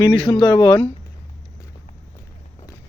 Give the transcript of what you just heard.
Mini Sundarban.